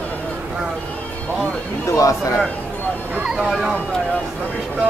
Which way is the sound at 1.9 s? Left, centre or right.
Left.